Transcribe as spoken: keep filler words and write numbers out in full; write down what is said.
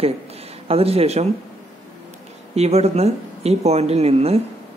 Okay, അതിനുശേഷം ഇവിടുന്ന് ഈ പോയിന്റിൽ നിന്ന്.